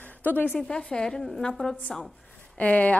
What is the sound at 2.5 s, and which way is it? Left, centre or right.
Speech, left.